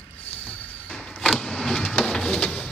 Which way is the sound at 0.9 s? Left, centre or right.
Centre.